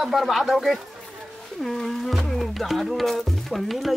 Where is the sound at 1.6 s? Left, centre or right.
Centre.